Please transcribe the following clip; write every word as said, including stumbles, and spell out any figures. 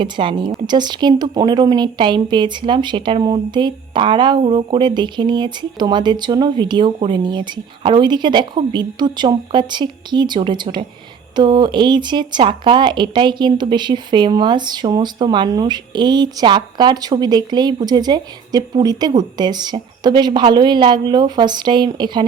জানিও। জাস্ট কিন্তু পনেরো মিনিট টাইম পেয়েছিলাম, সেটার মধ্যেই তাড়াহুড়ো করে দেখে নিয়েছি, তোমাদের জন্য ভিডিও করে নিয়েছি। আর ওইদিকে দেখো বিদ্যুৎ চমকাচ্ছে কি জোরে জোরে। তো এই যে চাকা, এটাই কিন্তু বেশি ফেমাস। সমস্ত মানুষ এই চাকার ছবি দেখলেই বুঝে যায় যে পুরীতে ঘুরতে এসছে। তো বেশ ভালোই লাগলো ফার্স্ট টাইম এখানে।